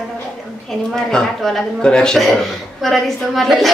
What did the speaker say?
ह्याने मारलेलं आठवा लागेल मला. कर ॲक्शन. परत दिसतो मारलेला.